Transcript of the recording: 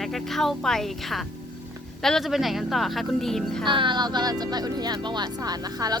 แล้วก็เข้าไปค่ะ แล้วเราจะไปไหนกันต่อคะคุณดีมคะ เรากำลังจะไปอุทยานประวัติศาสตร์นะคะแล้ว